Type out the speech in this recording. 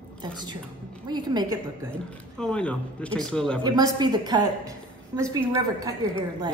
That's true. Well, you can make it look good. Oh, I know. Just takes a little effort. It must be the cut. It must be whoever cut your hair last.